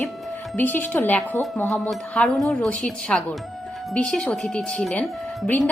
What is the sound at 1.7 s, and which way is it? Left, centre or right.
A woman's voice, centre.